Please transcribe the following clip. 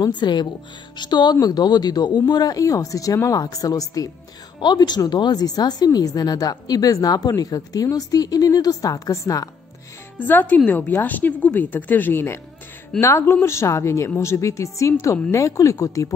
Crevu, što odmah dovodi do umora i osjećaja malaksalosti. Obično dolazi sasvim iznenada i bez napornih aktivnosti ili nedostatka sna. Zatim neobjašnjiv gubitak težine. Naglo mršavljenje može biti simptom nekoliko tipova.